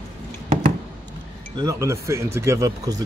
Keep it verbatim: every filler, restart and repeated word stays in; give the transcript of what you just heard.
They're not gonna fit in together because the